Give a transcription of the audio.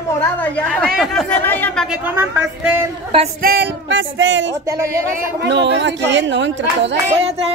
Morada ya. A ver, no se vayan para que coman pastel. Pastel, pastel. ¿O te lo llevas a comer? No, aquí no, entre todas. Voy a traer.